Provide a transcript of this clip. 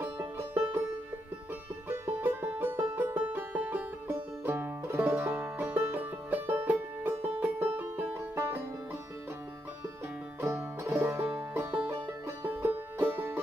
(no speech)